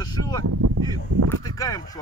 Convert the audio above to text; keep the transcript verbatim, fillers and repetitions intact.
Шило и протыкаем.